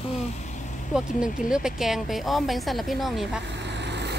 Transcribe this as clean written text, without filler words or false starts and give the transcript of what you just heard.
ลวกกินนึ่งกินหรือไปแกงไปอ่อมไปจั่งซั้นล่ะพี่น้อง นี่ผัก